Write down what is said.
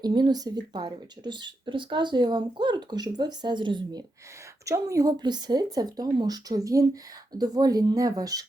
І мінуси відпарювача. Розказую вам коротко, щоб ви все зрозуміли. В чому його плюси? Це в тому, що він доволі неважкий.